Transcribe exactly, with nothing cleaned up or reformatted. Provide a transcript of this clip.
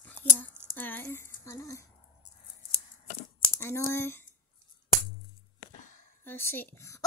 Yeah, alright, I know. I know. Let's see.